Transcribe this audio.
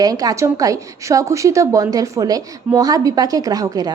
Bank আচমকাই স্বঘোষিত বন্ধের ফলে মহাবিপাকে গ্রাহকেরা।